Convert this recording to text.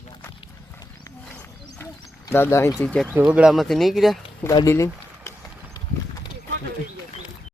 દાદા અહીંથી ક્યાંક વગડામાંથી નીકળ્યા ગાડી લઈને.